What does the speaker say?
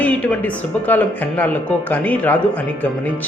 ఇటువంటి శుభకాలం ఎన్నాళ్లకో కానీ రాదు అని గమనించి.